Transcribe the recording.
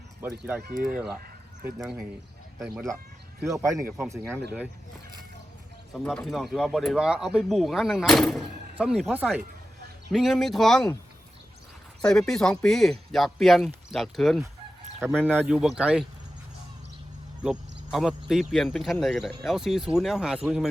บ่ได้ขี้ได้ขี้ละเฮ็ดหยังให้ได้หมดละคือเอาไปนี่ก็พร้อมใช้งานได้เลย สำหรับพี่น้องที่ว่าบ่ได้ว่าเอาไปบู่งานหนักๆซ้ำนี่พอใส่ มีเงินมีทอง ใส่ไปปี2ปี อยากเปลี่ยนอยาก turn ก็แม่นอยู่บ่ไกล หลบเอามาตีเปลี่ยนเป็นคันใดก็ได้ L40 L50 คือมัน